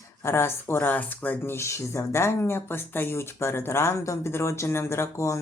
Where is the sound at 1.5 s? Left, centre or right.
Left.